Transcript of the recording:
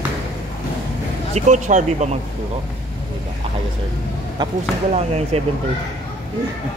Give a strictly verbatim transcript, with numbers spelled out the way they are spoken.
Si Coach Harvey ba magtuturo? Diba? Ah, kayo, sir. Tapusin ko lang hanggang seven thirty.